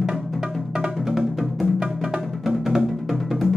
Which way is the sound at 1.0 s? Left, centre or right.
Centre.